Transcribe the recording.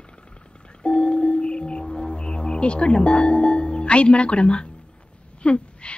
ಎಷ್ಟು ಕೊಡ್ಲಮ್ಮ? 5 ಮೊಳ ಕೊಡಮ್ಮ.